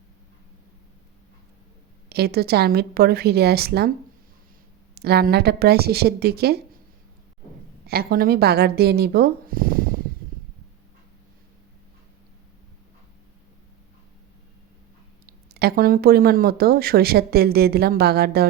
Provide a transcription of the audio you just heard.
এই তো 4 মিনিট পরে ফিরে আসলাম। রান্নাটা প্রায় শেষের দিকে। এখন আমি বাগার দিয়ে নিব। এখন আমি পরিমাণ মতো সরিষার তেল দিয়ে দিলাম বাগার দেওয়ার।